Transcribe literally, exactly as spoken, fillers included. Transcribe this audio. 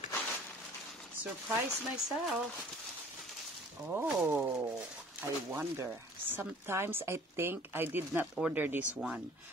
Surprise myself. Oh, I wonder. Sometimes I think I did not order this one.